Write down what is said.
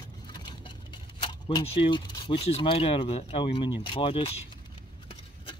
Windshield, which is made out of an aluminium pie dish.